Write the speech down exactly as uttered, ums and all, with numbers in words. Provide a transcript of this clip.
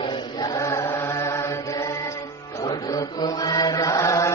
கொடு குமரா.